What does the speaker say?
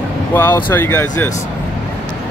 Well, I'll tell you guys this.